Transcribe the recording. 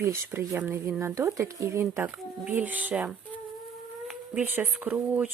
Більш приємний він на дотик, і він так більше скручується.